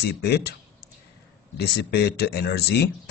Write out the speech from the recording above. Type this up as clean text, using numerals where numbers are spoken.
Dissipate energy.